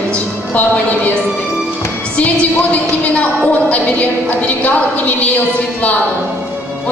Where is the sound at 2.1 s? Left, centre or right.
Left.